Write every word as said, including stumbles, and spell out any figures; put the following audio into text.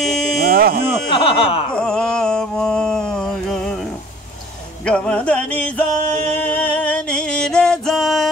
प म ग ग म ध नि सा नि रे सा।